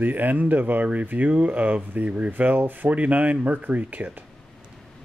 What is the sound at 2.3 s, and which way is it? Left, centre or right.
Speech, right.